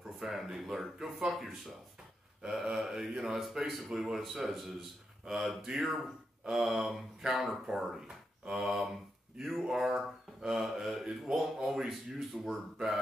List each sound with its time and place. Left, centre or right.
0.2 s speech: centre
2.4 s speech: centre